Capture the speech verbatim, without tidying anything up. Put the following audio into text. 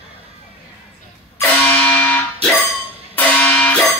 (no speech)